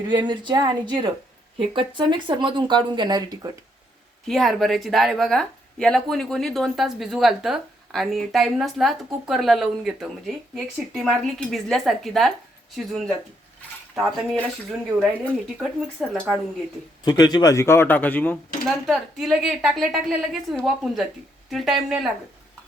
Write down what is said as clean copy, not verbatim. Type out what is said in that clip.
हिरव्या मिरच्या आणि जिरं हे कच्चं मिक्सरमधून काढून घेणारी तिखट. ही हरभऱ्याची डाळ आहे बघा. याला कोणी कोणी 2 तास भिजू घालतं आणि टाईम नसला तर कुकरला लावून घेतं, म्हणजे एक शिट्टी मारली की भिजल्यासारखी डाळ शिजून जाते. तर आता मी याला शिजून घेऊ राहिले आणि ही तिखट मिक्सरला काढून घेते. चुक्याची भाजी कावा टाकायची मग? नंतर ती लगे टाकल्या टाकल्या लगेच वापून जाते, तिला टाईम नाही लागत.